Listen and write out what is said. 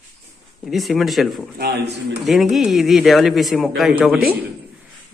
ఇది cement shelf. దీనికి ఇది WPC మొక్క ఇటు ఒకటి.